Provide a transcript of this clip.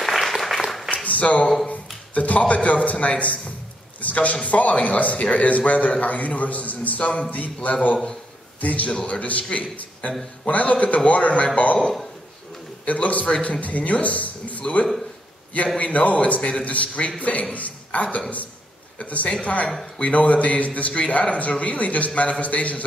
So the topic of tonight's discussion following us here is whether our universe is in some deep level digital or discrete. And when I look at the water in my bottle, it looks very continuous and fluid, yet we know it's made of discrete things, atoms. At the same time, we know that these discrete atoms are really just manifestations